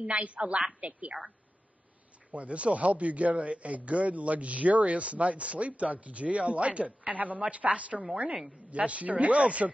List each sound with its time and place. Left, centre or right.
0.4 s speech: right
0.7 s a man's voice: right
2.3 s a man's voice: right